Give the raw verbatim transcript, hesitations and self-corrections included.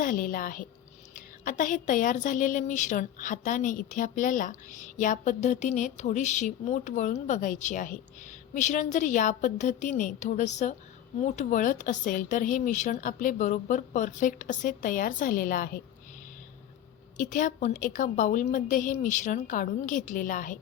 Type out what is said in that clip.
झालेलं आहे. आता हे तयार झालेलं मिश्रण हाताने इथे आपल्याला या पद्धतीने थोडीशी मूठ वळून बघायची आहे. मिश्रण जर या पद्धतीने थोडंसं मूठ वळत असेल तर हे मिश्रण आपले बरोबर परफेक्ट असे तयार झालेलं आहे. इथे आपण एका बाउलमध्ये हे मिश्रण काढून घेतलेलं आहे.